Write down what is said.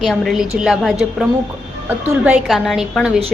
અમરેલી જિલ્લા ભાજપ પ્રમુખ અતુલભાઈ કાનાણી પણ વિશેષ.